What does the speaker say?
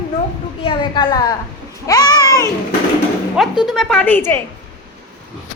নখ ঢুকিয়ে যাবে কালা। এই ওর তুই তুমি পা দিয়েছে।